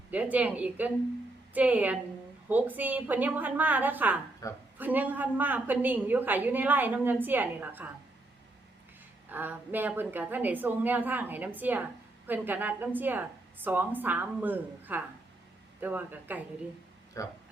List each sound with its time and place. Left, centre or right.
0.1 s a woman's voice: centre
4.4 s speech: centre
4.8 s a woman's voice: centre
9.3 s a woman's voice: centre
17.2 s speech: centre